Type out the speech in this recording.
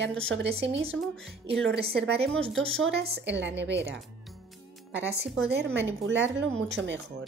Sobre sí mismo y lo reservaremos 2 horas en la nevera para así poder manipularlo mucho mejor.